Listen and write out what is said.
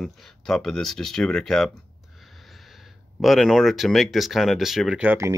Top of this distributor cap. But in order to make this kind of distributor cap, you need